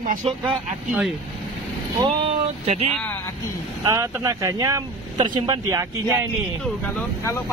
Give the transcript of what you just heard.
Masuk ke aki. Oh, iya. Oh, jadi aki. Tenaganya tersimpan di akinya ini. Itu kalau.